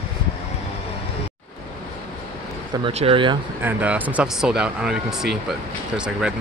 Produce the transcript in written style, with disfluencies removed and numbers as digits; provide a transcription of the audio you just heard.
The merch area, and some stuff is sold out. I don't know if you can see, but there's like red.